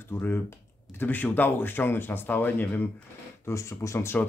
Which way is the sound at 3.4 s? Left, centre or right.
Left.